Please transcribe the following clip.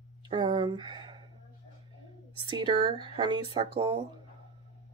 Cedar honeysuckle.